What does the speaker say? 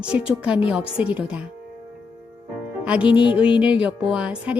실족함이 없으리로다. 악인이 의인을 엿보아.